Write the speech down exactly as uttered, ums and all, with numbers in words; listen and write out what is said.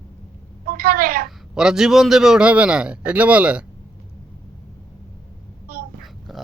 উঠাবে না। ওরা জীবন দেবে, উঠাবে না, এগুলো বলে। হুম।